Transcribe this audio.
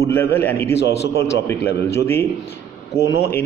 Level and it is also called trophic level. যদি কোনো